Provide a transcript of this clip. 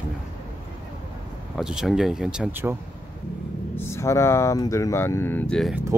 아주 전경이 괜찮죠? 사람들만 이제.